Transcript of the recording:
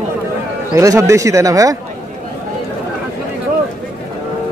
এগুলো সব দেশি তাই না ভাই?